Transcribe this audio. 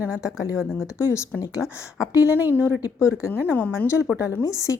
இல்லைனா தக்காளி வதங்கிறதுக்கும் யூஸ் பண்ணிக்கலாம். அப்படி இல்லைன்னா இன்னொரு டிப்பு இருக்குங்க, நம்ம மஞ்சள் போட்டாலுமே.